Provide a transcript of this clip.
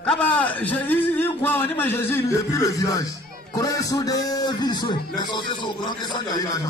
Kaba Jésus ngwa wani ma Jésus. Depuis le village, Kure su de ville su. Les sorciers sont au courant que ça, il y a eu l'argent.